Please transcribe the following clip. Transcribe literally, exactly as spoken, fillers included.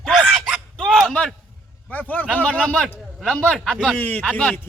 Two. Number. ভাই, four. Number, number, number, হাত বার, হাত বার।